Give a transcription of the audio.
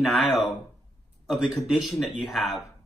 Denial of the condition that you have.